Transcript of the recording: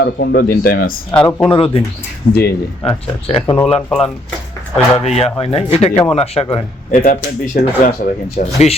আরো 15 দিন টাইম আছে। আরো 15 দিন। জি জি। আচ্ছা আচ্ছা, এখন ওলান পালান ওইভাবে ইয়া হয় নাই। এটা কেমন আশা করেন? এটা আপনি 20-এর উপরে আশা রাখেন ইনশাআল্লাহ। 20।